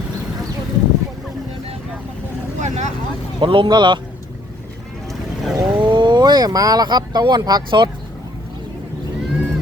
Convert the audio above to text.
คนลุมแล้วเหรอ โอ้ย มาแล้วครับตะอ้วนผักสด